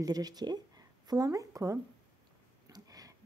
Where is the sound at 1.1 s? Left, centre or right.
Right.